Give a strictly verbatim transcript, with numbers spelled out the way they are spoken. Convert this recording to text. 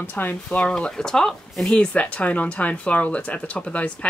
Tone floral at the top, and here's that tone on tone floral that's at the top of those pages.